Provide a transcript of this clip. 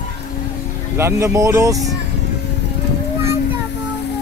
Landemodus.